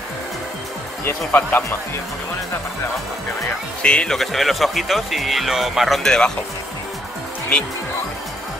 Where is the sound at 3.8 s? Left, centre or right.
Centre.